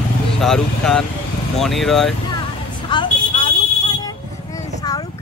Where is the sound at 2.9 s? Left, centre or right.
Centre.